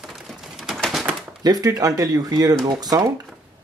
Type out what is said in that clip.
Lift it until you hear a lock sound.